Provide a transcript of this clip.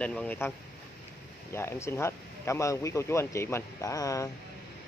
Đình và người thân. Dạ em xin hết. Cảm ơn quý cô chú anh chị mình đã.